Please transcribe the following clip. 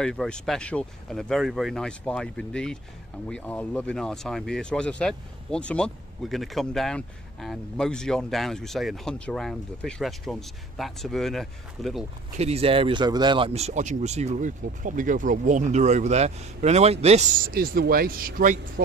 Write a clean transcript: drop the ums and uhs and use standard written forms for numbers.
Very, very special and a very, very nice vibe indeed, and we are loving our time here. So as I said, once a month we're going to come down and mosey on down, as we say, and hunt around the fish restaurants, that taverna, the little kiddies areas over there, like Miss Otjimbingwe will probably go for a wander over there. But anyway, this is the way straight from